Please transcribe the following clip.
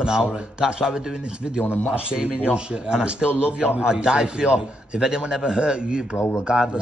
Now. Sorry. That's why we're doing this video, and I'm not shaming you, and I still love you. I die for you. If anyone ever hurt you, bro, regardless.